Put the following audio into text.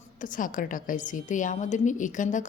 तर साखर टाकायची. तर यामध्ये मी एखादा.